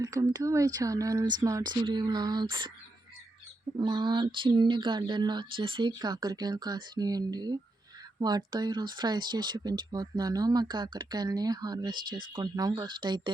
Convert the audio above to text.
Welcome to my channel Smart Siri Vlogs. మా చిన్న గార్డెన్లో వచ్చేసి కాకరకాయలు కాసినాయండి. వాటితో ఈరోజు ఫ్రై చేసి చూపించబోతున్నాను. మా కాకరకాయలని హార్వెస్ట్ చేసుకుంటున్నాం ఫస్ట్ అయితే.